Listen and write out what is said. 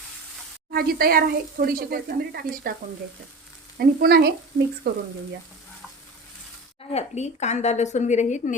भाजी तयार आहे. थोडीशी कोथिंबीर फिश टाकून घ्यायचं आणि पुन्हा हे मिक्स करून घेऊया. आहे आपली कांदा लसूण विरहित.